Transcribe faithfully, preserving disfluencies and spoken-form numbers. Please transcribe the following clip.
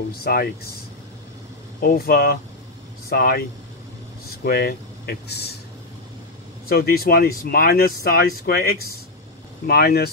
Cosine x over sine square x. So this one is minus sine square x minus.